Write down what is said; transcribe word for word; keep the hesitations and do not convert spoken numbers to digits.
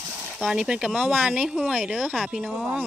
ตอนนี้เพิ่นก็มาหว่านในห้วยเด้อค่ะ พี่น้อง